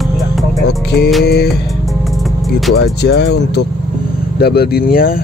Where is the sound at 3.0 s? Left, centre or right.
Left.